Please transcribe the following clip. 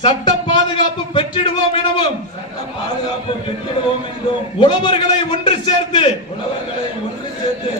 சட்ட பாதுகாப்பு பெற்றிடுவோம் எனவும், பாதுகாப்பு பெற்றிடுவோம் என்றும், உழவர்களை ஒன்று சேர்த்து. உழவர்களை ஒன்று சேர்த்து.